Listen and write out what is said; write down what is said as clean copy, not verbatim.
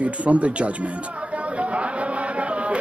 From the judgment.